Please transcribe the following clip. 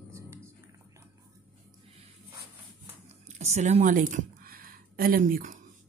السلام عليكم، أهلا بكم.